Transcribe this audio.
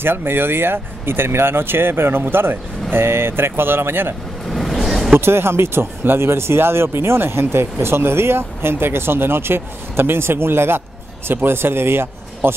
Mediodía y terminar la noche, pero no muy tarde, 3, 4 de la mañana. Ustedes han visto la diversidad de opiniones, gente que son de día, gente que son de noche, también según la edad se puede ser de día o se